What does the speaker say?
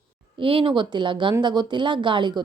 ಏನೂ ಗೊತ್ತಿಲ್ಲ, ಗಂಧ ಗೊತ್ತಿಲ್ಲ, ಗಾಳಿ ಗೊತ್ತಿಲ್ಲ.